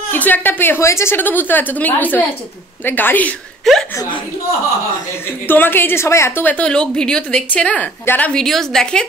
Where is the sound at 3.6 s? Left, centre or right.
Centre.